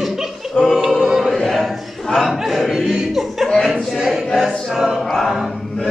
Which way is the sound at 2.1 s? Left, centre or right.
Centre.